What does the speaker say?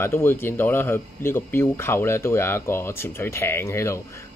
都會見到啦，佢呢個錶扣咧都有一個潛水艇喺度。